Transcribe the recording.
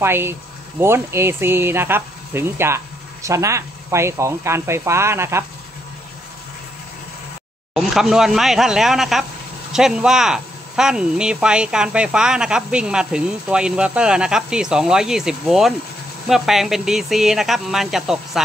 ไฟโวลต์ AC นะครับถึงจะชนะไฟของการไฟฟ้านะครับ ผมคำนวณมาให้ท่านแล้วนะครับเช่นว่าท่านมีไฟการไฟฟ้านะครับวิ่งมาถึงตัวอินเวอร์เตอร์นะครับที่220โวลต์เมื่อแปลงเป็น DC นะครับมันจะตก